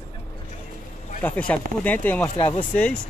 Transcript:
Tá fechado por dentro, eu ia mostrar a vocês.